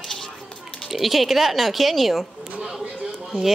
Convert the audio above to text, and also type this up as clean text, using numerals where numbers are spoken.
You can't get out now, can you? Yeah.